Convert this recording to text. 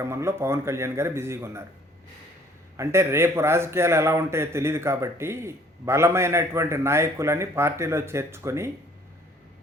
క్రమంలో పవన్ కళ్యాణ్ గారు బిజీగా ఉన్నారు. అంటే రేపు రాజకీయాలు ఎలా ఉంటాయో తెలియదు కాబట్టి బలమైనటువంటి నాయకులని పార్టీలో చేర్చుకొని.